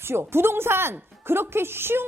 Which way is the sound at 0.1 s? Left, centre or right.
Right.